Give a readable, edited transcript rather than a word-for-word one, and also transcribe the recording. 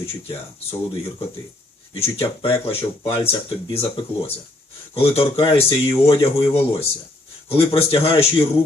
Відчуття солоду й гіркоти, відчуття пекла, що в пальцях тобі запеклося, коли торкаєшся її одягу і волосся, коли простягаєш їй руку.